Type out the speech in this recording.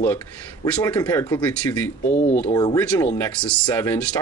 Look, we just want to compare it quickly to the old or original Nexus 7. Just talk